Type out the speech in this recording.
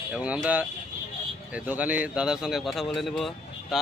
এবং আমরা এই দোকানি দাদার সঙ্গে কথা বলে নেব।